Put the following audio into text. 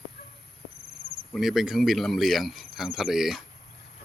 วันนี้เป็นเครื่องบินลำเลียงทางทะเล